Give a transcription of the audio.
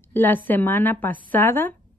La semana pasada.